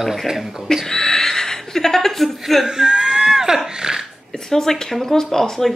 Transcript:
I love chemicals. That's a sentence. It smells like chemicals, but also like